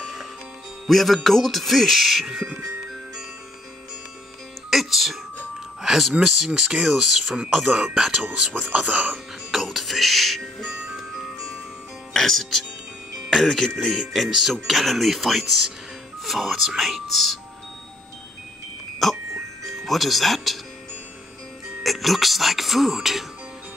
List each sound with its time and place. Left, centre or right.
0.8 s music: centre
4.6 s music: centre
6.2 s speech: centre
8.7 s speech: right
9.1 s music: centre
12.1 s speech: centre
13.3 s music: centre
19.0 s music: centre
19.7 s speech: centre
21.8 s music: centre